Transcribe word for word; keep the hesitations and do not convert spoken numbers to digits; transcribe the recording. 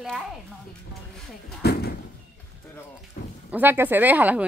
O sea que se deja la juventud.